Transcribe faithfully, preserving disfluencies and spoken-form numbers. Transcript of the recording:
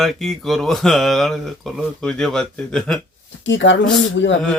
কি করবো, এখন কোনো খুঁজে পাচ্ছি না। কি কারণ হলো বুঝে পাচ্ছি।